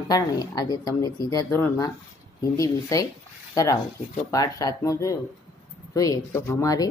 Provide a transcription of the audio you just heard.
કારણે આજે તમને ત્રીજા ધોરણમાં હિન્દી વિષય કરાવું છું. તો પાઠ સાતમો જોઈએ તો હમારે.